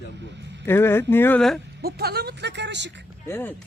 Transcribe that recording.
Evet, niye öyle? Bu palamutla karışık. Evet.